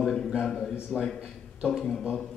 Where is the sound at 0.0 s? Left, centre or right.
Centre.